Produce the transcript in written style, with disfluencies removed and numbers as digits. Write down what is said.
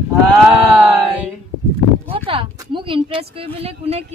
High. ক'তা মোক impress কৰিবলৈ কোনে?